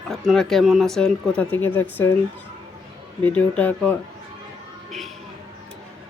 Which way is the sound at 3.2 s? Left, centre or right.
Centre.